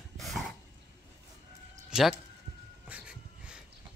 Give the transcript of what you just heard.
Jack.